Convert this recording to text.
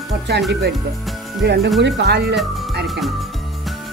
കുറച്ച് അണ്ടിപ്പരിപ്പ്, ഇത് രണ്ടും കൂടി പാലിൽ അരയ്ക്കണം.